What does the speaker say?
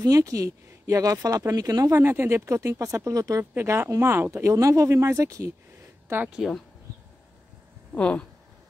Vim aqui. E agora falar pra mim que não vai me atender porque eu tenho que passar pelo doutor pra pegar uma alta. Eu não vou vir mais aqui. Tá aqui, ó. Ó.